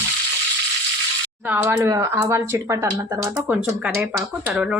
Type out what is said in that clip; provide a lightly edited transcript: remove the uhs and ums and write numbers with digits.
ఆవాలు చిటపట అన్న తర్వాత కొంచెం కరివేపాకు, తర్వాత.